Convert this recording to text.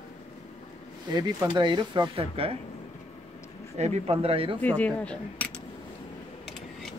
ये भी 15 euro frock type का है। ये भी 15 euro frock type का है।